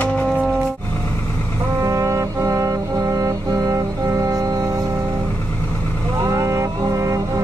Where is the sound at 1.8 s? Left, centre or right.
Right.